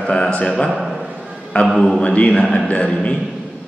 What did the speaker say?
Kata siapa? Abu Madinah Ad-Darimi.